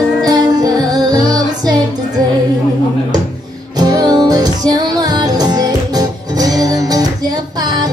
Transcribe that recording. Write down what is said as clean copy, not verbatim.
Love will save the day. You wish your mother say, rhythm is your.